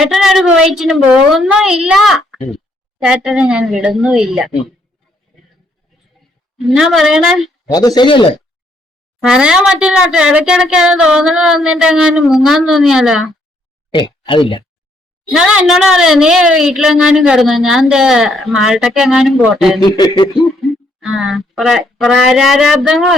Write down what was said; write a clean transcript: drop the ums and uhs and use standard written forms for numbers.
ചേട്ടനൊരു കുവൈറ്റിനും പോകുന്നുമില്ല, ചേട്ടനെ ഞാൻ വിടുന്നുമില്ല. എന്നാ പറയണേ? അത് ശരിയല്ലേ? പറയാൻ പറ്റില്ല കേട്ടോ. ഇടയ്ക്കിടയ്ക്ക് അത് തോന്നണ തന്നിട്ട് എങ്ങാനും മുങ്ങാൻ തോന്നിയാലോ? അതില്ല. ഞാൻ എന്നോട് പറയാ, നീ വീട്ടിലെങ്ങാനും കിടന്നു, ഞാൻ മാൾട്ടൊക്കെ എങ്ങാനും പോട്ടെ. ആ പ്രാരാബ്ദങ്ങൾ.